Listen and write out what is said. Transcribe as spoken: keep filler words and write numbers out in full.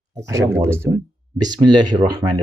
আসসালামু আলাইকুম। বিসমিল্লাহির রহমান।